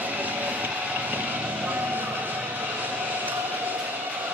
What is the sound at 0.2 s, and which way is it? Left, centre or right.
Vehicle, right.